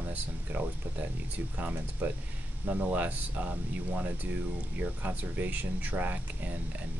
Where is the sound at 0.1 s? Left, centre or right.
Right.